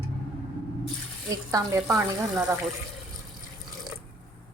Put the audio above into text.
एक तांब्या पाणी घालणार आहोत.